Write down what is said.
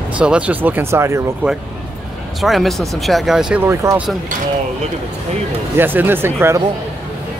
So let's just look inside here real quick. Sorry I'm missing some chat, guys. Hey, Lori Carlson. Oh, look at the table. Yes, isn't this incredible?